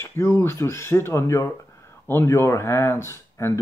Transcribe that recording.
Excuse to sit on your hands and